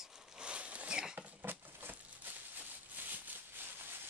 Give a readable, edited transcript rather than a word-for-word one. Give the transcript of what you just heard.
Yeah.